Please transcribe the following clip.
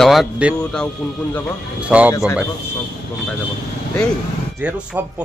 আৰু কোন কোন যাব চব গম পাই, চব গম পাই যাব দেই। যিহেতু চব।